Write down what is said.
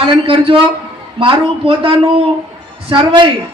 પાલન કરજો. મારું પોતાનું સર્વે.